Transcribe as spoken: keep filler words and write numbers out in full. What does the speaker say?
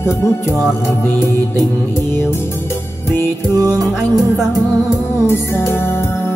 Thức trọn vì tình yêu, vì thương anh vắng xa.